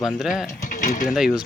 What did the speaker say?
ಬಂದರೆ ಇದರಿಂದ ಯೂಸ್.